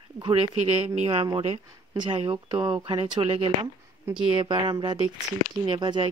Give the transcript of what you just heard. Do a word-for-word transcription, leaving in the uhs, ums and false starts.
ঘুরে ফিরে মিও আমোরে। যাই হোক, তো ওখানে চলে গেলাম। গিয়ে এবার আমরা দেখছি কি নেওয়া যায়।